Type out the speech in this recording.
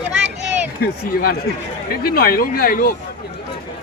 4 วันเอง 4 วันขึ้นหน่อยลูกเรื่อยลูก